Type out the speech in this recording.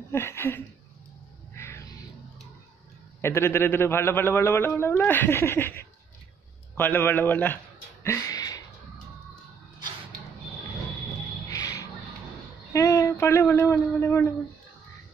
ایدھر، ایدھر، ایدھر، پھڑ لے، پھڑ لے، پھڑ لے، پھڑ لے۔ پھڑ لے، پھڑ لے، پھڑ لے۔ پھڑ لے، پھڑ لے، پھڑ لے، پھڑ لے۔